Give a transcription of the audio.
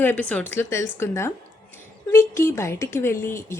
ఎపిసోడ్స్లో తెలుసుకుందాం. విక్కీ బయటికి వెళ్ళి.